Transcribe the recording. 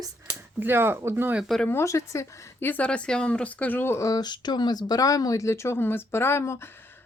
Для одної переможеці. І зараз я вам розкажу, що ми збираємо і для чого ми збираємо.